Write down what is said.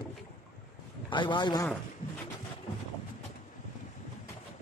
Ahí va, ahí va.